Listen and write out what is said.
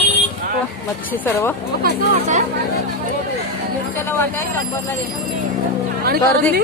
मच्छी सर्व. गर्दी.